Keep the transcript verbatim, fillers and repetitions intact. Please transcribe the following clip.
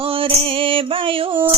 રે બાયું.